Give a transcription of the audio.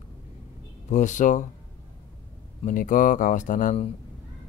Basa menika kawastanan.